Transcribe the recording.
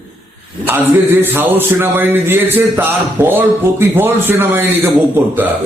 আজকে যে সাহস সেনাবাহিনী দিয়েছে তার ফল প্রতিফল সেনাবাহিনীকে ভোগ করতে হবে।